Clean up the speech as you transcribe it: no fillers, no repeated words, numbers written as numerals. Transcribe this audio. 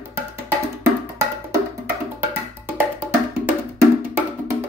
(no speech)